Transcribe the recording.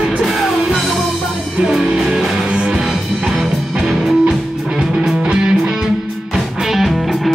Another one bites the dust.